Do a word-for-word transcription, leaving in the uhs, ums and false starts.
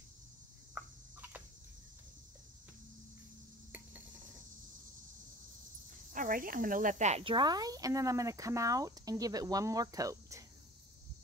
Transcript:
Alrighty, I'm gonna let that dry, and then I'm gonna come out and give it one more coat.